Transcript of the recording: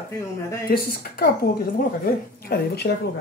Tem um Homem-Aranha? Tem esses capô aqui, eu vou colocar, quer ver? Cadê? Vou tirar e colocar.